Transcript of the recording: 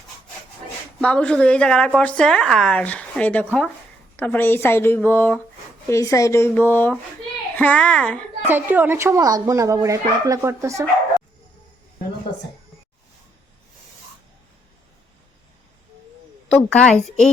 বাবু শুধু এই জায়গাটা করছে। আর এই দেখো, তারপরে এই সাইড হইব, এই সাইড হইব। হ্যাঁ, সাইডটি অনেক সময় লাগবো না, বাবুর একলা একলা করতেছে। তো গাইজ, এই।